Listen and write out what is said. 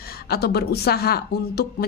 Atau berusaha untuk.